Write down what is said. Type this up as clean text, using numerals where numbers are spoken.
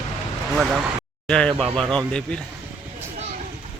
Jay Baba Ramdev Pir.